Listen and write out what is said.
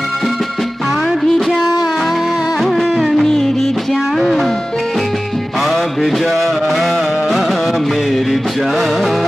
आ भी जा मेरी जान, आ भी जा मेरी जान।